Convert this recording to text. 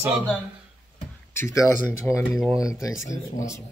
Well done. 2021 Thanksgiving. Awesome.